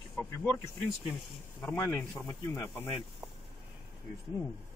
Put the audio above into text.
По приборке, в принципе, нормальная информативная панель. То есть, ну,